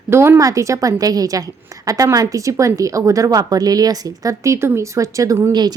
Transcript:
दोन मातीच्या पंत्या घ्यायच्या आहे. आता मातीची पंती अगोदर वापरलेली असेल तर ती तुम्ही स्वच्छ धुवून घ्यायची.